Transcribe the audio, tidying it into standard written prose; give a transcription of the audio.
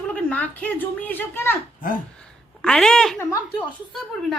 না খেয়ে জমিয়ে এসব কেনা। হ্যাঁ। আরে না মাম, তুই অসুস্থ হয়ে পড়বি না।